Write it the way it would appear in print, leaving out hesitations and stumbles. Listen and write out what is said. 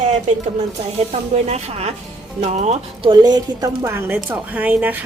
ร์เป็นกำลังใจให้ต้อมด้วยนะคะเนาะตัวเลขที่ต้อมวางและเจาะให้นะคะ